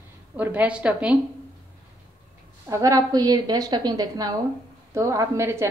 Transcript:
और veg stuffing. अगर आपको ये वेज स्टफिंग देखना हो तो आप मेरे चैनल।